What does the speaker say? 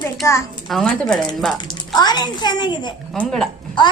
ಬೇಕಾ? ಅವಂಗಂತೂ ಬೇಡ, ಏನ್ ಬಾ. ಆರೆಂಜ್ ಚೆನ್ನಾಗಿದೆ. ಅವ್ನ್ ಬೇಡ.